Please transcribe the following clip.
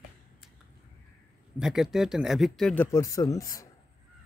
Vacated and evicted the persons.